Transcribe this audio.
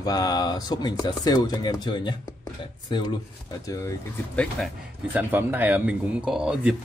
Và shop mình sẽ sale cho anh em chơi nhé. Đấy, sale luôn và chơi cái dịp Tết này. Thì sản phẩm này mình cũng có dịp.